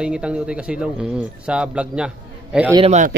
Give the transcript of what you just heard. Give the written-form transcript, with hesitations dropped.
Ingitang ni Utoy Kasilong sa vlog niya. Eh, yun naman.